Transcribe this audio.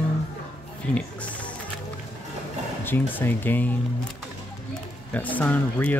Phoenix. Jinsei Game. Got Sanrio.